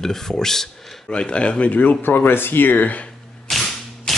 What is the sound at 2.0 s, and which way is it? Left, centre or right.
Speech, left.